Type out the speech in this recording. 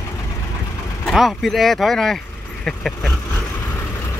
เอาปิดแอร์ถอยหน่อย